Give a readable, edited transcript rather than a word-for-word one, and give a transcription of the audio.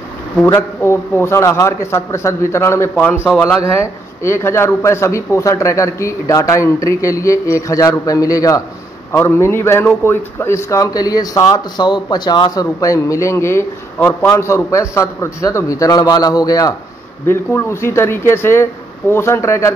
पूरक पोषण आहार के 100% वितरण में 500 अलग है। 1000 रुपये सभी पोषण ट्रैकर की डाटा एंट्री के लिए 1000 रुपये मिलेगा और मिनी बहनों को इस काम के लिए 750 रुपये मिलेंगे और 500 रुपये 100% वितरण वाला हो गया। बिल्कुल उसी तरीके से पोषण ट्रैकर।